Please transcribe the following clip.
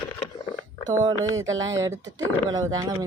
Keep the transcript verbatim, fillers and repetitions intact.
தோல் இதெல்லாம் எடுத்துட்டு இவ்வளவு தாங்க.